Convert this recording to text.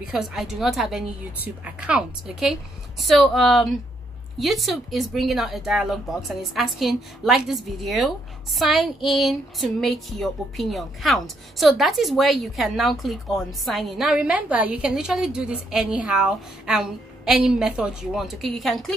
Because I do not have any YouTube account. Okay, so YouTube is bringing out a dialog box and it's asking, like this video, sign in to make your opinion count. So that is where you can now click on sign in. Now remember, you can literally do this anyhow and any method you want. Okay, you can click